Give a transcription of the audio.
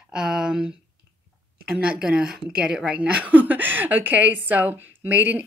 I'm not gonna get it right now. Okay, so made in